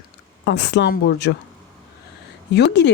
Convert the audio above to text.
Aslan Burcu. Yogilerin